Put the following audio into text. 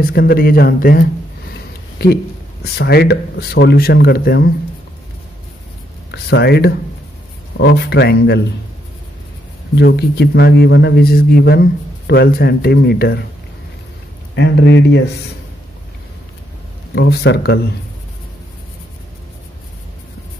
इसके अंदर ये जानते हैं कि साइड सॉल्यूशन करते हैं हम, side of triangle जो कि कितना गिवन है, which is given 12 centimetre and radius of circle।